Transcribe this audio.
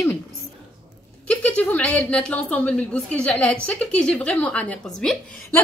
ملبوس. كيف كتشوفوا معايا البنات، l'ensemble ملبوس كيجي على هذا الشكل، كيجي vraiment أنيق زوين.